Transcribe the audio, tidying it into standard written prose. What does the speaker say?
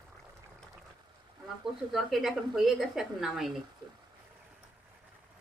আমার কচু তরকারিটা এখন হয়ে গেছে, এখন নামাই নিচ্ছি।